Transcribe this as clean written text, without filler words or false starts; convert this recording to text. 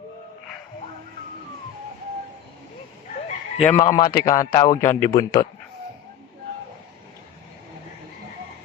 Yan mga kamatik, ang tawag dyan, dibuntot.